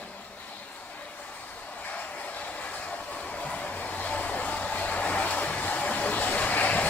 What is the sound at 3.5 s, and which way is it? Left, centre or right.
Vehicle, left.